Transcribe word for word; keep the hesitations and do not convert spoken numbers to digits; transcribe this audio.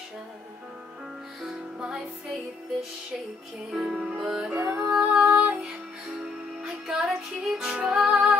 My faith is shaking, but I, I gotta keep trying.